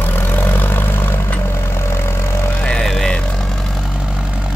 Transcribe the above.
Jeg vet.